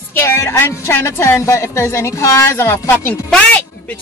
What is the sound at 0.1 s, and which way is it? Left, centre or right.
A woman's voice, left.